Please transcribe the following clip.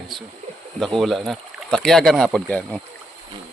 So, dakula na. Takyagan nga pod kaya, no?